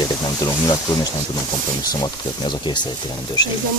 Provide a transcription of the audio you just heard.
Nem tudunk nyilatkozni, és nem tudunk kompromisszumot kötni, az a készenléti rendőrségnek.